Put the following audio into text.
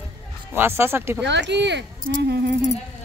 वासासाठी फक्त.